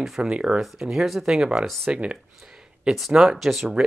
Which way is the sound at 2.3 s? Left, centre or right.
Centre.